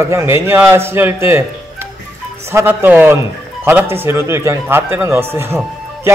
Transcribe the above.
그냥 매니아 시절 때 사놨던 바닥재 재료들 그냥 다 때려 넣었어요. 그냥.